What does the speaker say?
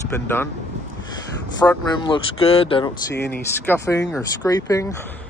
Been done. Front rim looks good. I don't see any scuffing or scraping.